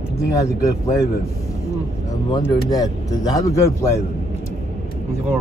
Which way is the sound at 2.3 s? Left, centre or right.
Centre.